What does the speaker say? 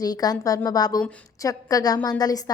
శ్రీకాంత్ వర్మ బాబు చక్కగా మందలిస్తాడు.